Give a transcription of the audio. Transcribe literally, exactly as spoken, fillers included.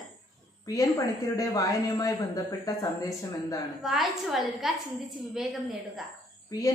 P N പണിക്കരുടെ വായനയുമായി ബന്ധപ്പെട്ട സന്ദേശം എന്താണ്? വായിച്ചു വളരുക, ചിന്തിച്ച് വിവേകം നേടുക. P N.